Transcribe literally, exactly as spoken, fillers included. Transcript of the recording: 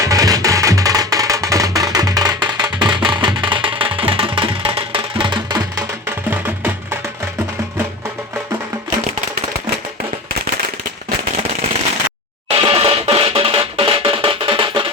(no speech)